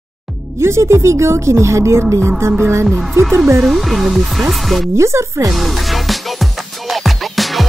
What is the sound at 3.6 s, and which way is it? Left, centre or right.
Speech, centre.